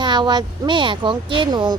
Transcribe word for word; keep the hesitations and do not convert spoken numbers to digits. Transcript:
าว่าแม่ของเจ๊หนง